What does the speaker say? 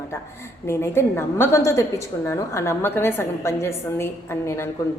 నేనైతే నమ్మకంతో తెప్పించుకున్నాను. ఆ నమ్మకమే సగం పనిచేస్తుంది అని నేను అనుకుంటున్నాను.